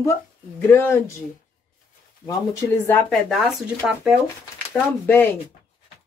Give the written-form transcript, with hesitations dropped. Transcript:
Grande. Vamos utilizar pedaço de papel também.